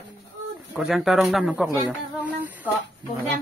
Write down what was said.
Korjang ta rong dam nangkoklo ya. Korjang ta rong nangkok. Korjang.